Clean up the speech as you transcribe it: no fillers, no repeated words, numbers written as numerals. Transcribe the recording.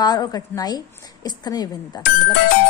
और कठिनाई स्तर में विभिन्नता, मतलब।